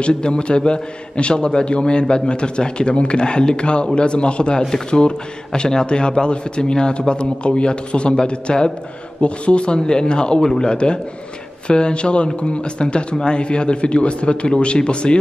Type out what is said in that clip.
جدا متعبة. إن شاء الله بعد يومين بعد ما ترتاح كذا ممكن أحلقها، ولازم أخذها على الدكتور عشان يعطيها بعض الفيتامينات وبعض المقويات، خصوصا بعد التعب وخصوصا لأنها أول ولادة. فإن شاء الله أنكم استمتعتوا معي في هذا الفيديو واستفدتوا لو شيء بسيط.